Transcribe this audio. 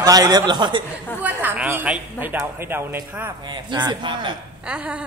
ใบเรียบร้อย พี่ว่าถาม เอา พี่ ให้เดาในภาพไง 25 ภาพแบบ